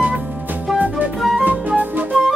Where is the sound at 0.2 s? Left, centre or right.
Right.